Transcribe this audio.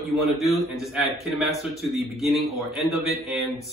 You want to do and just add KineMaster to the beginning or end of it and